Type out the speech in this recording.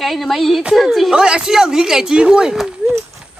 给你们一次机会。我还需要你给机会。